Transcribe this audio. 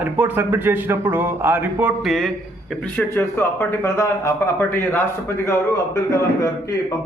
Report submit చేసినప్పుడు ఆ రిపోర్ట్ని అప్రిషియేట్ చేస్తూ అప్పటి రాష్ట్రపతి గారు అబ్దుల్ కలాం గారికి.